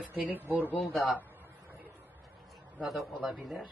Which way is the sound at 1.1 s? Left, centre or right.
Right.